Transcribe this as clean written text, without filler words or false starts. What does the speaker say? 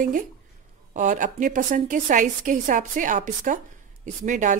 देंगे और अपने पसंद के साइज़ के हिसाब से आप इसका इसमें डाल।